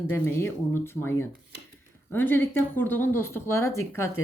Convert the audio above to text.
Demeyi unutmayın. Öncelikle kurduğun dostluklara dikkat et.